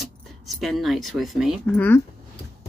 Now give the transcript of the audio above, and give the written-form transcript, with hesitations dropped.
spend nights with me. Mm-hmm.